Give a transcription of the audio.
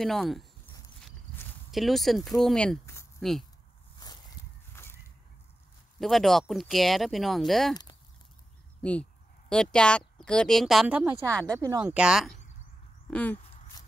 พี่น้อง Jaloezenbloemen นี่ หรือว่าดอกกุญแจเด้อพี่น้องเด้อ นี่ เกิดเองตามธรรมชาติเด้อพี่น้องจ๋า